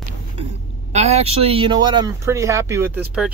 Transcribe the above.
I actually, you know what, I'm pretty happy with this purchase.